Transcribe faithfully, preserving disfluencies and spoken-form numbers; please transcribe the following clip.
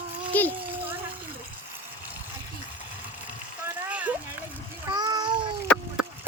Kill.